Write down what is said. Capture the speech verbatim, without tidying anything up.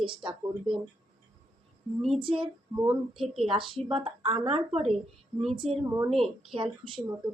চেষ্টা করবেন। নিজের মন থেকে আশীর্বাদ আনার পরে নিজের মনে খেয়াল খুশি মতো।